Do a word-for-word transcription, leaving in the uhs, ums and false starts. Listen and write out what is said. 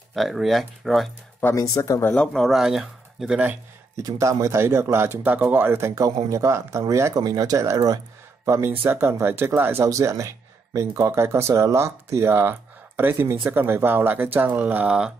Đấy, React rồi, và mình sẽ cần phải log nó ra nha, như thế này thì chúng ta mới thấy được là chúng ta có gọi được thành công không nha các bạn. Thằng React của mình nó chạy lại rồi và mình sẽ cần phải check lại giao diện này. Mình có cái console log thì uh, ở đây thì mình sẽ cần phải vào lại cái trang là.